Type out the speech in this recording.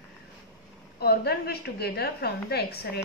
Organ which together form the excretory.